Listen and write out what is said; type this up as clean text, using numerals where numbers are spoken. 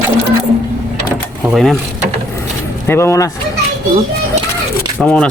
Okay na. May pamunas. Pamunas.